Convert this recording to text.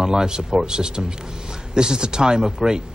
On life support systems. This is the time of great